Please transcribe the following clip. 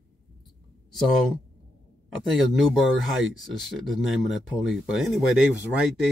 So I think it's Newburgh Heights is the name of that police. But anyway, they was right there.